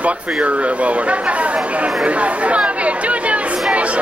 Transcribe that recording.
Buck for your, well, whatever. Come on over here, do a demonstration.